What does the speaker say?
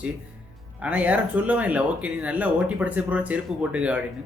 ஆனால் யாரும் சொல்லவும் இல்லை, ஓகே நீ நல்லா ஓட்டி படிச்ச அப்புறம் செருப்பு போட்டுக்க அப்படின்னு.